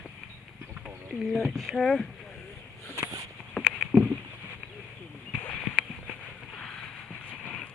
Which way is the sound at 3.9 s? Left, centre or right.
Centre.